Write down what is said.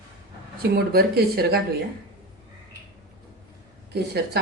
चिमूटभर केशर घालूया. केशर.